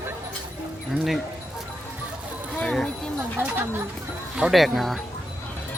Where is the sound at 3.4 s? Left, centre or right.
Right.